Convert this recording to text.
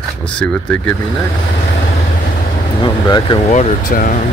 We'll see what they give me next. I'm back in Watertown.